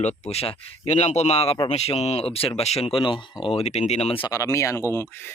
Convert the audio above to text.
Po siya. Yun lang po mga ka-farmers yung obserbasyon ko, no. O depende naman sa karamihan kung